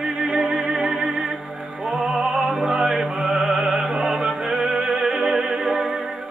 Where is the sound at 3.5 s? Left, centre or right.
Centre.